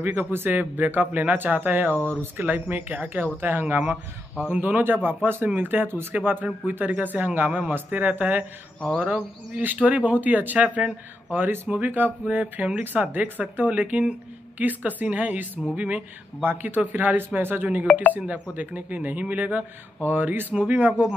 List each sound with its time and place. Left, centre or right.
0.0 s speech: right
4.5 s speech: right
18.2 s speech: right